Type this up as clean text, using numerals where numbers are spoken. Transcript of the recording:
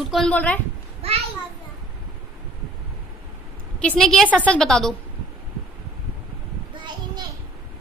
कौन बोल रहा है? किसने किया? सच सच बता दो। भाई ने।